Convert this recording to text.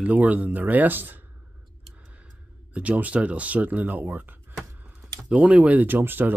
Lower than the rest, the jumpstart will certainly not work. The only way the jumpstart